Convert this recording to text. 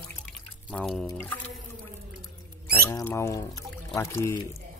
Mau kayaknya mau lagi.